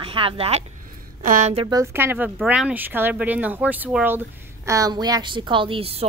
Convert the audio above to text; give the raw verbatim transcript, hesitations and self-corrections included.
Have that. Um, they're both kind of a brownish color, but in the horse world, um, we actually call these